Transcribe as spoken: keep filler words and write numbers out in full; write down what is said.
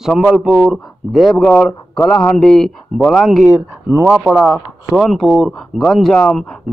Sambalpur, Deogarh, Kalahandi, Balangir, Nuapada, Sonepur, Ganjam.